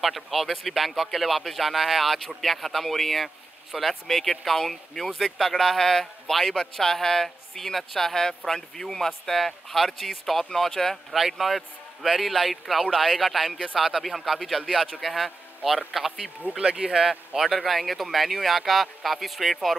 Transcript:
But obviously Bangkok के लिए वापस जाना है, आज छुट्टियां ख़त्म हो रही हैं, so let's make it count. Music तगड़ा है, वाइब अच्छा है, सीन अच्छा है, फ्रंट व्यू मस्त है, हर चीज़ टॉप नॉच है। Right now it's very light, crowd आएगा टाइम के साथ, अभी हम काफ़ी जल्दी आ चुके हैं और काफ़ी भूख लगी है। ऑर्डर कराएंगे तो मेन्यू यहाँ का काफ़ी स्ट्रेट।